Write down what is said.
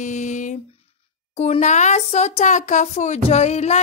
Kuna asotaka fujo ila.